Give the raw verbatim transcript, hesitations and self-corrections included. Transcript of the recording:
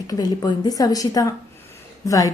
వెళ్ళిపోయింది సవిషిత.